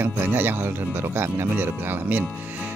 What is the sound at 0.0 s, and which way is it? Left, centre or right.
Music, right.